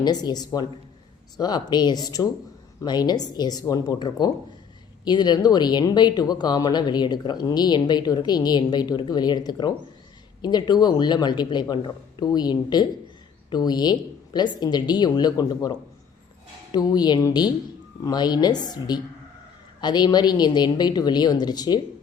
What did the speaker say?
Minus S1. So அப்படியே S2 minus S1 போட்டிருக்கோம். இதிலேருந்து ஒரு என் பை டூவை காமனாக வெளியே எடுக்கிறோம். இங்கேயும் என் பை டூ இருக்குது, இங்கேயும் என் பை டூ இருக்குது, வெளியே எடுத்துக்கிறோம். இந்த டூவை உள்ளே மல்டிப்ளை பண்ணுறோம். 2 into 2a plus இந்த டியை உள்ளே கொண்டு போகிறோம், 2nd minus D. அதே மாதிரி இங்கே இந்த என் பை டூ வெளியே வந்துருச்சு.